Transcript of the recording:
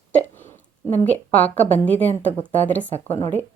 ನಮಗೆ ಪಾಕ ಬಂದಿದೆ ಅಂತ ಗೊತ್ತಾದರೆ ಸಾಕು ನೋಡಿ.